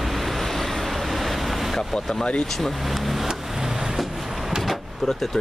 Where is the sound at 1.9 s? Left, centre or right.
Left.